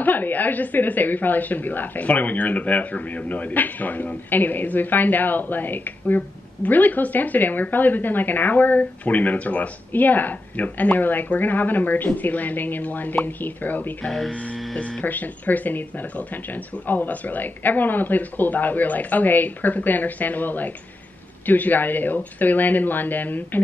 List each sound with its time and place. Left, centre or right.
0.0 s a woman's voice: left
14.3 s hum: left
14.8 s a woman's voice: left